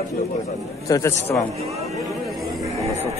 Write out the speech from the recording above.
4'e chiqdilarmi?